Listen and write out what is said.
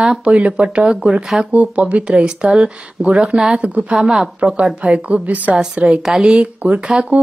पहिलो पटक गोर्खाको पवित्र स्थल गोरखनाथ गुफामा प्रकट भएको विश्वास रहेकाले गोर्खाको।